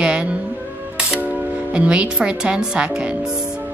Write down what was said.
Again, and wait for 10 seconds.